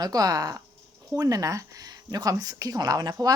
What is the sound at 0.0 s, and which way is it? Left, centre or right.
Speech, right.